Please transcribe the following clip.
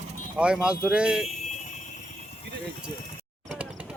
সবাই মাছ ধরে।